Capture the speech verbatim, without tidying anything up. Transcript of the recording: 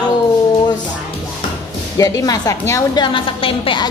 Terus. Jadi masaknya udah masak tempe aja.